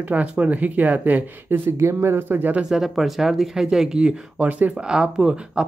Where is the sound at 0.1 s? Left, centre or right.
Right.